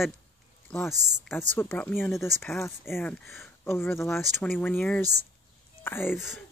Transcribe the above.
Loss. That's what brought me onto this path, and over the last 21 years, I've